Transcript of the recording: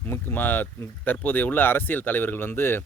தற்போதைய உள்ள அரசியல் தலைவர்கள் வந்து.